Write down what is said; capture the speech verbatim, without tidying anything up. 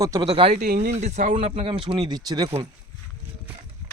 করতে হবে। তো গাড়িটি ইঞ্জিনটি সাউন্ড আপনাকে আমি শুনিয়ে দিচ্ছি, দেখুন।